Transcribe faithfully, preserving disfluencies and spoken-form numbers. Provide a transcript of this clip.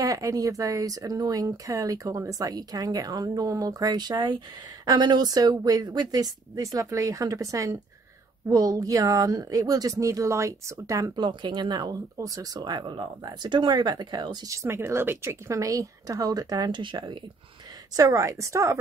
Any of those annoying curly corners like you can get on normal crochet. Um, and also with with this this lovely hundred percent wool yarn, it will just need light sort of damp blocking, and that will also sort out a lot of that. So don't worry about the curls, it's just making it a little bit tricky for me to hold it down to show you. So right, the start of